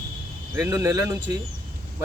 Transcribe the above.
2 నెలల నుంచి.